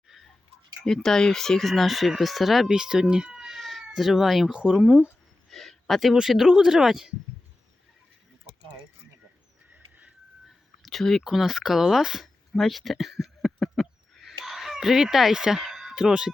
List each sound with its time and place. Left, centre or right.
0.9 s speech: centre
2.6 s cat: centre
3.9 s speech: centre
5.5 s speech: centre
9.7 s a sound: right
10.8 s a sound: centre